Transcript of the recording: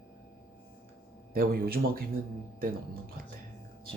내가 보기엔 요즘만큼 힘든 때는 없는 것 같아.